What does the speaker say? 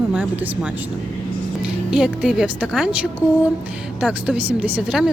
Має бути смачно. І Активія в стаканчику. Так, 180 грамів.